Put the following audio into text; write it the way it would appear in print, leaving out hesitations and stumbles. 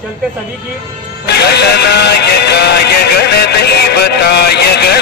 चलते सभी की। गणनायकाय गणदैवताय।